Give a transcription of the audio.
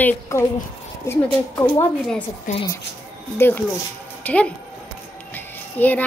इसमें तो एक कौवा भी रह सकता है, देख लो, ठीक है। ये रहा।